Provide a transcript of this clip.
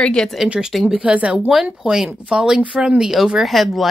It gets interesting because at one point, falling from the overhead